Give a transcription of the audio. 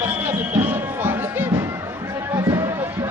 Parce qu'il y a des personnes qui sont arrêtées. C'est pas.